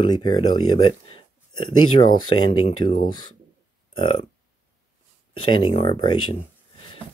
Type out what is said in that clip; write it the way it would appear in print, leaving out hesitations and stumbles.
Pareidolia, but these are all sanding tools, sanding or abrasion.